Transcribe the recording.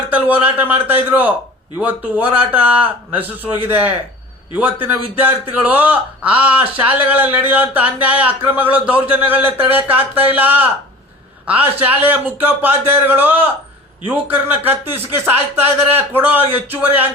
ಹೋರಾಟ ಮಾಡ್ತಾ ಇದ್ರು. ಇವತ್ತು ಹೋರಾಟ ನಶಿಸಿ ಹೋಗಿದೆ. ಇವತ್ತಿನ ವಿದ್ಯಾರ್ಥಿಗಳು ಆ ಶಾಲೆಗಳಲ್ಲಿ ನಡೆಯುವಂಥ ಅನ್ಯಾಯ, ಅಕ್ರಮಗಳು, ದೌರ್ಜನ್ಯಗಳನ್ನ ತಡೆಯಕ್ಕಾಗ್ತಾ ಇಲ್ಲ. ಆ ಶಾಲೆಯ ಮುಖ್ಯೋಪಾಧ್ಯಾಯರುಗಳು ಯುವಕರನ್ನ ಕತ್ತಿಸಿಗೆ ಸಾಯ್ತಾ ಇದ್ದಾರೆ. ಕೊಡೋ ಹೆಚ್ಚುವರಿ.